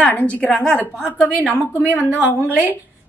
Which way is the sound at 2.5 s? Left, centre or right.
Right.